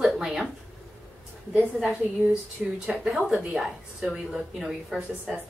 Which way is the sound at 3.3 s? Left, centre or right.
Right.